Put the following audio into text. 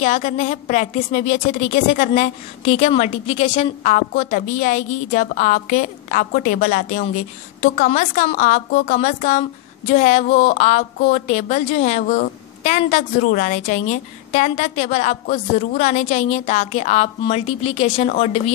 क्या करना है, प्रैक्टिस में भी अच्छे तरीके से करना है, ठीक है। मल्टीप्लिकेशन आपको तभी आएगी जब आपको टेबल आते होंगे। तो कम अज़ कम आपको जो है वो आपको टेबल जो है वो 10 तक ज़रूर आने चाहिए। 10 तक टेबल आपको ज़रूर आने चाहिए ताकि आप मल्टीप्लिकेशन और डिवीजन।